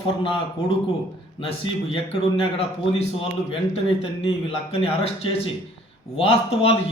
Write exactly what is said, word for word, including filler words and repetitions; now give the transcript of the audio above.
నా కొడుకు నసీబ్ ఎక్కడున్నా కూడా పోలీసు వాళ్ళు వెంటనే తన్ని వీళ్ళక్కని అరెస్ట్ చేసి వాస్తవాలు.